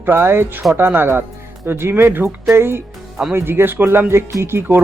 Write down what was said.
প্রায় 6টা নাগাদ। তো জিমে ঢুকতেই আমি জিজ্ঞেস করলাম যে কি কি করব।